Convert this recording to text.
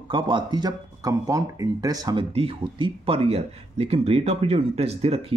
कब आती? जब कंपाउंड इंटरेस्ट हमें दी होती पर ईयर, लेकिन रेट ऑफ जो इंटरेस्ट दे रखी।